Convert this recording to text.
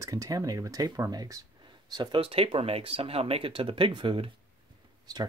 It's contaminated with tapeworm eggs. So if those tapeworm eggs somehow make it to the pig food, start